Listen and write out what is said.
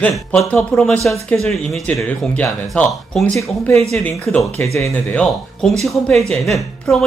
버터 프로모션 스케줄 이미지를 공개하면서 공식 홈페이지 링크도 게재했는데요. 공식 홈페이지에는